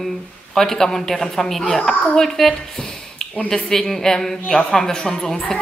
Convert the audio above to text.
Bräutigam und deren Familie abgeholt wird. Und deswegen ja, fahren wir schon so um